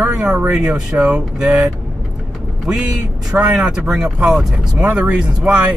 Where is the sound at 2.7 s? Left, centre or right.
Centre.